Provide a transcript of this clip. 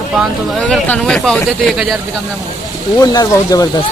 500 अगर तनुए पा होते तो 1000 से कम ना हो। वो नर बहुत जबरदस्त।